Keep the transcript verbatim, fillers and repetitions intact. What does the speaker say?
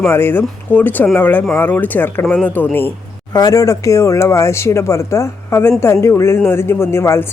മാറിയതും ഓടിച്ചെന്നവളെ മാറോട് ചേർക്കണമെന്ന് തോന്നി. ആരോടൊക്കെയോ ഉള്ള വാശിയുടെ പുറത്ത് അവൻ തന്റെ ഉള്ളിൽ നുരഞ്ഞു പൊന്തിയ വാത്സല്യം.